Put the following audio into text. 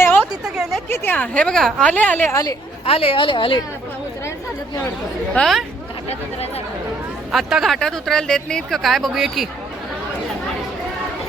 हो, तिथं गेलेत की त्या. हे बघा, आले आले आले आले आले आले. हा, आता घाटात उतरायला देत नाहीत का काय, बघूया की.